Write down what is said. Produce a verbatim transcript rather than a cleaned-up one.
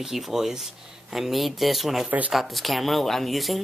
Voice. I made this when I first got this camera I'm using.